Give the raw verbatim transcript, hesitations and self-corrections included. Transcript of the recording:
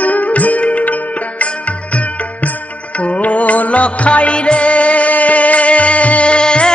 ও লখাই রে।